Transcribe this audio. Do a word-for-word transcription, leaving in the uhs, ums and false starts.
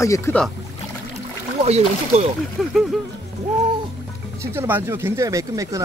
얘 크다. 우와, 얘 엄청 커요. 와, 실제로 만지면 굉장히 매끈매끈한.